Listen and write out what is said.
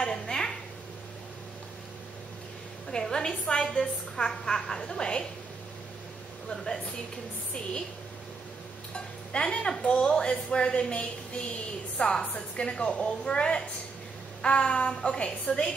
In there. Okay, let me slide this crock pot out of the way a little bit so you can see. Then in a bowl is where they make the sauce. So it's gonna go over it. Okay, so they